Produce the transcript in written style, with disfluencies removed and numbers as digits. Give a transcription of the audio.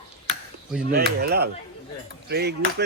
ওই জন্য। হেলাল, এই গ্রুপে।